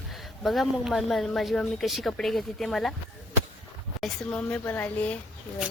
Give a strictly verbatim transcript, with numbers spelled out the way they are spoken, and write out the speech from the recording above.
बघा मग मा- मा- माझी मम्मी कशी कपडे घेते ते मला. तर मम्मी पण आली आहे.